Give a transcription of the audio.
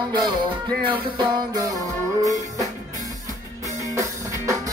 Bongo, King of the bongo.